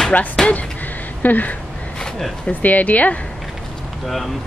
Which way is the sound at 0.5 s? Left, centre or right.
Left.